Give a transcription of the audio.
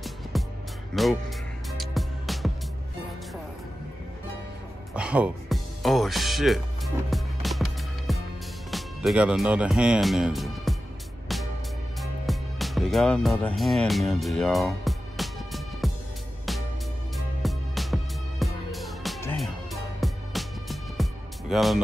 Nope. Oh shit. They got another hand ninja. They got another hand ninja, y'all. Damn. They got another.